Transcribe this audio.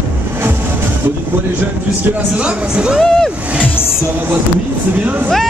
Bon, dites-moi les jeunes, jusque-là, ça va? Ça va? Ça va pas trop vite, c'est bien? Ouais.